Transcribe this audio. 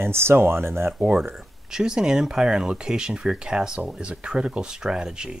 And so on in that order. Choosing an empire and location for your castle is a critical strategy.